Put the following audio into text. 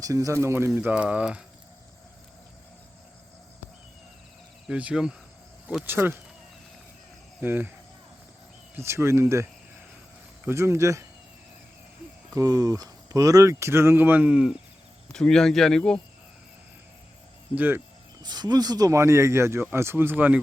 진산농원입니다. 여기 지금 꽃을 비치고 있는데, 요즘 이제 그 벌을 기르는 것만 중요한 게 아니고 이제 수분수도 많이 얘기하죠. 아, 수분수가 아니고.